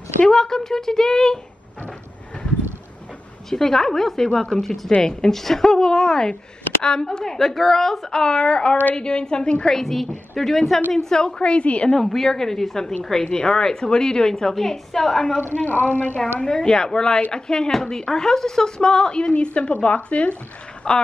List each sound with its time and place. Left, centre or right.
0.3 s a woman's voice: centre
3.4 s a woman's voice: centre
9.8 s a woman's voice: centre; by 12.0 s left
12.0 s a woman's voice: centre
13.2 s a woman's voice: left
15.5 s speech: left
16.4 s speech: centre
19.3 s speech: left
20.9 s speech: centre